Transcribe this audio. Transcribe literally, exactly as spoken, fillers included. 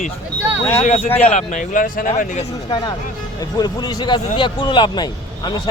পুলিশের কাছে দিয়ে লাভ নাই, এগুলো সেনাবাহিনীর কাছে, পুলিশের কাছে দিয়ে কোনো লাভ নাই। আমি।